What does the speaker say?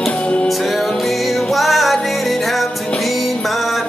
Tell me, why did it have to be my